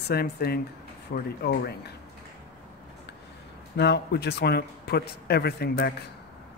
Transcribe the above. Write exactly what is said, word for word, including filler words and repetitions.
Same thing for the O-ring. Now we just want to put everything back.